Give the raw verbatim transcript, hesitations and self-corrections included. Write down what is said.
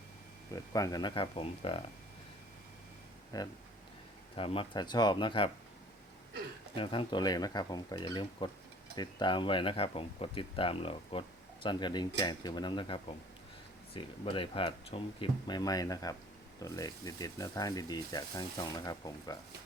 เปิดกว้างกันนะครับ ผมก็ ถ้ามักถ้าชอบนะครับ แนวทางตัวเลขนะครับ ผมก็อย่าลืมกดติดตามไว้นะครับ ผมกดติดตามแล้วกดสั่นกระดิ่งแจ้งเตือนไว้นำนะครับ ผม สิบ่ได้พลาดชมคลิปใหม่ๆนะครับ ตัวเลขเด็ดๆแนวทางดีๆจากทางช่องนะครับ ผมก็